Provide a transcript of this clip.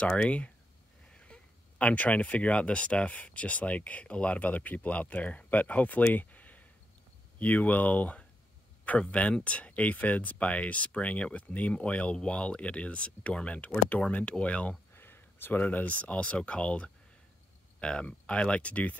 Sorry. I'm trying to figure out this stuff just like a lot of other people out there, but hopefully you will prevent aphids by spraying it with neem oil while it is dormant, or dormant oil. That's what it is also called. I like to do